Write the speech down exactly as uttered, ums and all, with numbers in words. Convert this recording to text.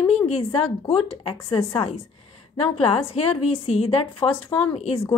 Swimming is a good exercise. Now class, here we see that first form is going.